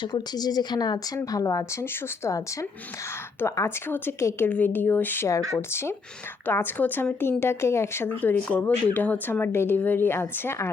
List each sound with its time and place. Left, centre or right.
0.1 s speech: left
3.4 s a woman's voice: left
6.4 s a woman's voice: left
8.2 s speech: left